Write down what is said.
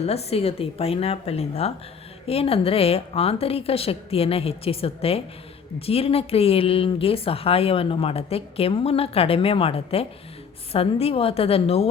ಸಿಗುತ್ತೆ ಈ ಪೈನಾಪಲಿಂದ. ಏನಂದರೆ ಆಂತರಿಕ ಶಕ್ತಿಯನ್ನು ಹೆಚ್ಚಿಸುತ್ತೆ, ಜೀರ್ಣಕ್ರಿಯೆಗೆ ಸಹಾಯವನ್ನು ಮಾಡುತ್ತೆ, ಕೆಮ್ಮನ್ನು ಕಡಿಮೆ ಮಾಡುತ್ತೆ, ಸಂಧಿವಾತದ ನೋವು.